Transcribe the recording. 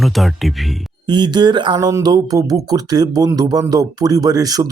জনতার টিভি। ঈদের আনন্দ উপভোগ করতে বন্ধু বান্ধব, পরিবারের।